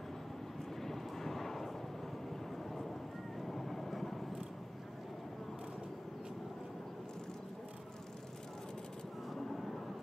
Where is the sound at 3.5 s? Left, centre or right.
Centre.